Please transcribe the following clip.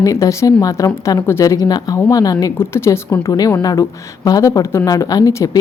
దర్శన్ మాత్రం తనకు జరిగిన అవమానాన్ని గుర్తు చేసుకుంటూనే ఉన్నాడు, బాధపడుతున్నాడు అని చెప్పి.